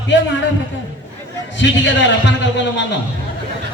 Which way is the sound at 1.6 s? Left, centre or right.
Left.